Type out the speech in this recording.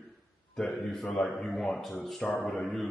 that you feel like you want to start with or use.